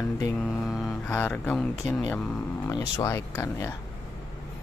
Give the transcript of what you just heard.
Harga mungkin ya menyesuaikan ya.